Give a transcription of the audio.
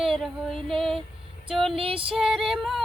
হইলে 40-এর।